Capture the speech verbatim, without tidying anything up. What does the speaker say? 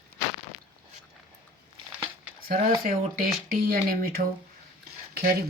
સરસ એવો ટેસ્ટી અને મીઠો ખેરી.